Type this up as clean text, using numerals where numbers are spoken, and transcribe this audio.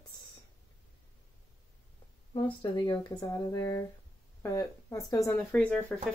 Most of the yolk is out of there, but this goes in the freezer for